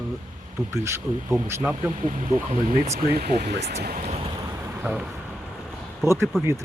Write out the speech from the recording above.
туди ж, у тому ж напрямку до Хмельницької області. Протиповітряна.